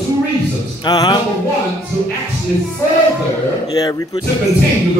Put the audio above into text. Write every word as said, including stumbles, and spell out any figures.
Two reasons. Uh-huh. Number one, to actually further, Yeah, reproduce. to continue.